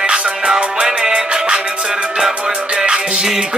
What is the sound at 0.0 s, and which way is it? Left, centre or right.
Music, right.